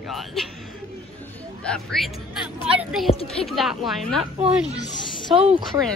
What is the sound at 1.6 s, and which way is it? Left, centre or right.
Music, centre.